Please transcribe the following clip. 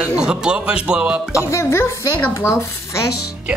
Blowfish blow up. Is a real fig a blowfish?